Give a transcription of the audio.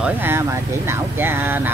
Nha, mà chỉ não cha.